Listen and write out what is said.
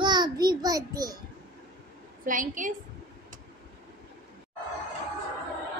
Happy birthday. Flying kiss.